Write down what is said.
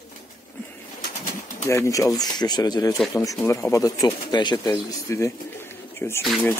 Yəqin ki, az uçuş göstərəcəklər, çoxdan uçmurlar. Hava da çox dəhşət dərəcədə istidir. Gördüyünüz kimi.